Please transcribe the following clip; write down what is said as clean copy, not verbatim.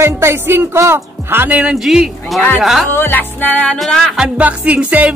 35, hanay ng G. Ayan, so last na ano na. Unboxing.